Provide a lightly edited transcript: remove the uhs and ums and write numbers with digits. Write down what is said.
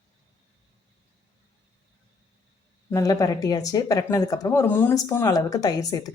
நல்லா பரட்டியாச்சு. பரட்டினதுக்கப்புறம் ஒரு 3 ஸ்பூன் அளவுக்கு தயிர் சேர்த்துக்கிறேன்.